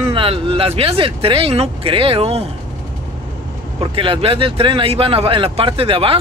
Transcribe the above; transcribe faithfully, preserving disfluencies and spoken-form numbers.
Las vías del tren, no creo. Porque las vías del tren ahí van a, en la parte de abajo.